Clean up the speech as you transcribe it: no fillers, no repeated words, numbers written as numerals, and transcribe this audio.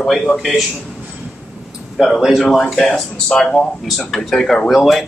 Weight location. We've got our Laserline cast from the sidewall. We simply take our wheel weight.